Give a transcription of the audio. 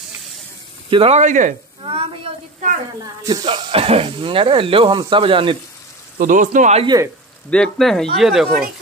चिथड़ा कही गए? हाँ भैया, चित्तड़। अरे लो हम सब जानित। तो दोस्तों आइए देखते हैं, ये देखो।